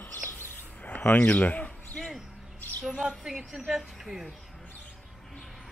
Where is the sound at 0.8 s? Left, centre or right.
Left.